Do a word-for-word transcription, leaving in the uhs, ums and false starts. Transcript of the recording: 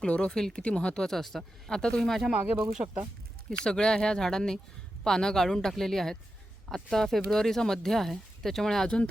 Chlorophyll किती महत्त्वाचं असतं. आता तुम्ही माझ्या मागे बघू शकता की सगळ्या ह्या झाडांनी पानं गाळून टाकलेली आहेत. आत्ता फेब्रुवारीचा मध्य आहे, त्याच्यामुळे अजून.